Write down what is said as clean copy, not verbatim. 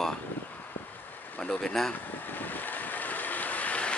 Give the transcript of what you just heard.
Bản đồ Việt Nam.